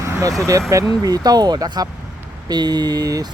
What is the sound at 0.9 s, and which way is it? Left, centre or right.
Speech, right.